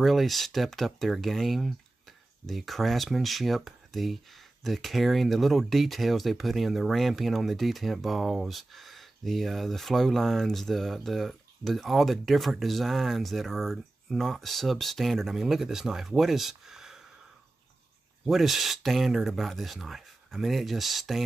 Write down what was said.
Really stepped up their game, the craftsmanship, the caring, the little details they put in, the ramping on the detent balls, the flow lines, the all the different designs that are not substandard. I mean, look at this knife. What is standard about this knife? I mean, it just stands.